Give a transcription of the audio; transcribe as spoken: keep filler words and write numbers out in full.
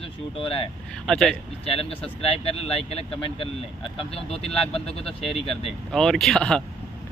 Shoot हो रहा है। अच्छा, इस चैनल को सब्सक्राइब कर ले, लाइक कर ले, कमेंट कर ले और कम से कम दो तीन लाख बंदों को तो शेयर ही कर दे। और क्या।